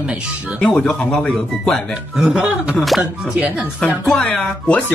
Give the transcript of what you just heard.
美食，因为我觉得黄瓜味有一股怪味，很甜很香，很怪啊。我喜。